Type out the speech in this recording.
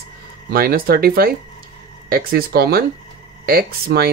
minus 35, x is common, x minus.